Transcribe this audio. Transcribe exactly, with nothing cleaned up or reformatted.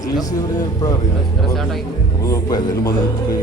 Release ചെയ്ത് ഞാൻ എപ്പോഴാണ് അറിയാം. അപ്പോൾ നോക്കുമ്പോൾ ഏതായാലും വന്നിട്ട്.